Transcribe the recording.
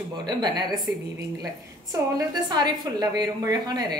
Border Banarasi வீவிங்கில். So all over the saree ஃபுல்லாகவே ரொம்ப அழகான.